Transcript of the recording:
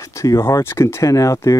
To your heart's content out there.